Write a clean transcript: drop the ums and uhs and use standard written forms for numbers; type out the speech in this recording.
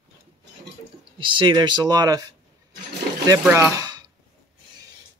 You see there's a lot of debris.